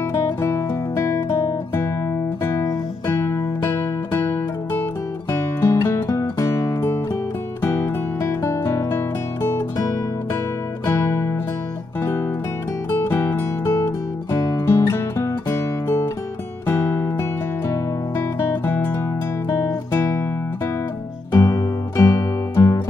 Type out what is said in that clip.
(no speech)